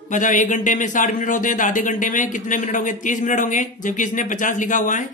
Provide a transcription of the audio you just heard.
बताओ, एक घंटे में 60 मिनट होते हैं तो आधे घंटे में कितने मिनट होंगे? 30 मिनट होंगे, जबकि इसने 50 लिखा हुआ है।